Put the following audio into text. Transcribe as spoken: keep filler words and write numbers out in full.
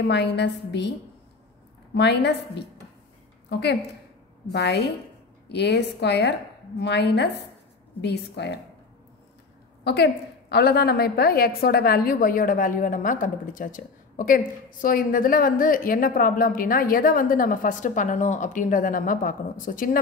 Minus b minus b, okay, by a square minus b square. Okay, அவ்வளோதான். நம்ம இப்போ எக்ஸோட வேல்யூ, ஒய்யோட வேல்யூவை நம்ம கண்டுபிடிச்சாச்சு. ஓகே, ஸோ இந்த இதில் வந்து என்ன ப்ராப்ளம் அப்படின்னா, எதை வந்து நம்ம ஃபஸ்ட்டு பண்ணணும் அப்படின்றத நம்ம பார்க்கணும். ஸோ சின்ன.